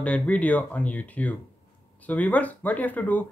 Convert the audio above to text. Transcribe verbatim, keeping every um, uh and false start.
That video on YouTube. So viewers, what you have to do,